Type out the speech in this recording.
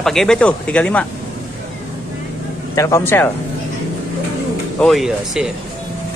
Apa GB tuh? 35. Telkomsel. Oh iya, sih.